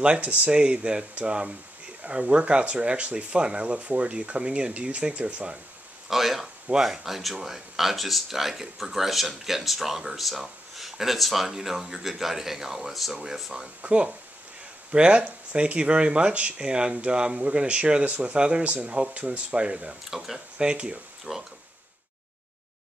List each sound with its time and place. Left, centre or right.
0.0 s speech: right
6.0 s speech: centre
13.8 s speech: right
20.1 s speech: centre
20.5 s speech: centre